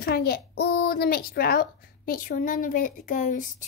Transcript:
Try and get all the mixture out. Make sure none of it goes